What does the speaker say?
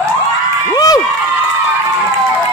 Woo!